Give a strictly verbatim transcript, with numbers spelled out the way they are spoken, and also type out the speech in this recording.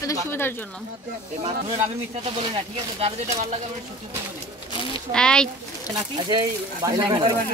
আপনাদের সুবিধার জন্য। আমি মিথ্যাটা বলি না, ঠিক আছে? যার যেটা ভালো লাগে আমি সত্যি বলি। এই। আচ্ছা, এই।